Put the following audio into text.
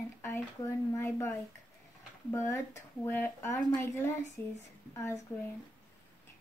And I've got my bike. But where are my glasses? Asked Green.